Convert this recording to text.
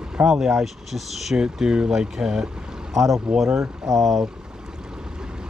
Probably I just should do like out of water.